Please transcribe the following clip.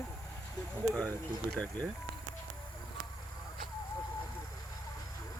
ఒక చూపిటాకి.